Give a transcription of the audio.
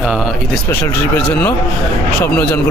Eid special ট্রিপের জন্য সব নৌযানগুলো।